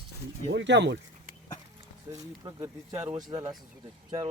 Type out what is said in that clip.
बोल क्या अमोल. सर, ही प्रगती 4 वर्ष झालं असंच होते 4.